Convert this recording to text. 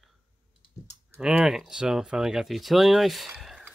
Alright, so finally got the utility knife.